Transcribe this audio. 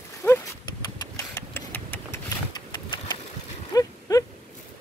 (no speech)